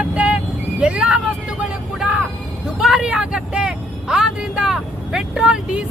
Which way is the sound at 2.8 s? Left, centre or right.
Centre.